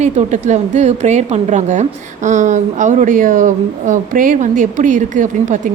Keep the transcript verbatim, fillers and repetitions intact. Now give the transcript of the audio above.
தோட்டத்தில் வந்து ப்ரேயர் பண்ணுறாங்க. அவருடைய ப்ரேயர் வந்து எப்படி இருக்குது அப்படின்னு பார்த்தீங்கன்னா.